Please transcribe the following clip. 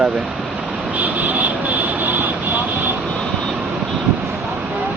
যাবে।